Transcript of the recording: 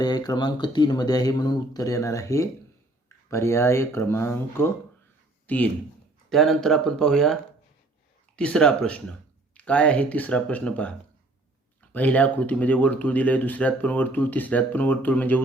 पर्याय क्रमांक 3मध्ये आहे, म्हणून उत्तर येणार आहे पर्याय क्रमांक 3. त्यानंतर आपण पाहूया तिसरा प्रश्न. काय आहे तिसरा प्रश्न पहा. पहिल्या आकृतीमध्ये वर्तुळ दिलं आहे, दुसऱ्यात पण वर्तुळ, तिसऱ्यात पण वर्तुळ, म्हणजे.